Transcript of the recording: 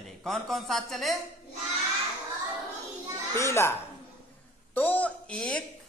कौन कौन साथ चले? पीला। तो एक।